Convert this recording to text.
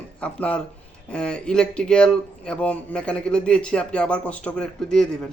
আপনার ইলেকট্রিক্যাল এবং মেকানিক্যালে দিয়েছি, আপনি আবার কষ্ট করে একটু দিয়ে দিবেন।